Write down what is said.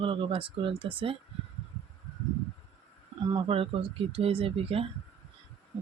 লগে বাস করে লইতাছে। আম্মা পরে কি হয়ে যাবি গা।